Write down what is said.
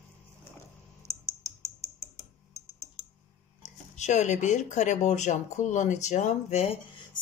Şöyle bir kare borcam kullanacağım ve